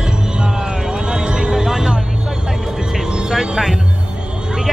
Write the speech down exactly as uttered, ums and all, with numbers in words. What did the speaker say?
No, I know you think that, I know, it's okay, Mister Tim, it's okay. He